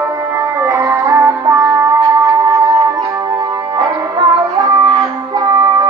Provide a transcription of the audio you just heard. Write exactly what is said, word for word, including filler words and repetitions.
Engkau.